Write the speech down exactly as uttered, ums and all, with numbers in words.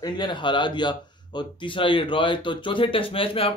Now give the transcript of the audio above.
India ने हरा दिया और तीसरा ये ड्रॉ है। तो चौथे टेस्ट मैच में आप।